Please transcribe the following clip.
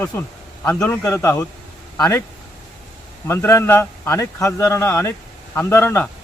पासून आंदोलन करत आहोत. अनेक मंत्र्यांना, अनेक खासदारांना, अनेक आमदारांना.